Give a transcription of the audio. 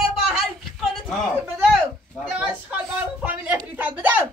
با هر قلت بده. بده آشغال با اون فامیل افریتت بده.